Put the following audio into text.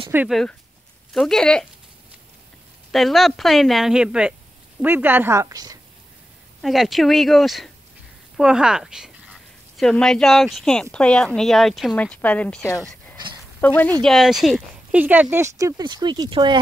Poo-poo. Go get it. They love playing down here, but we've got hawks. I got 2 eagles, 4 hawks. So my dogs can't play out in the yard too much by themselves. But when he does, he's got this stupid squeaky toy.